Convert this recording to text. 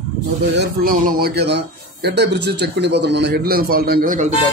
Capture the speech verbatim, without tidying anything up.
மற்ற ஏர் ஃபுல்லாக எல்லாம் ஓகே தான். ஹெட்டை பிரித்து செக் பண்ணி பார்த்தோம். நான் ஹெட்டில் ஃபால்ட்டாங்கிறத கழட்டி பார்த்தோம்.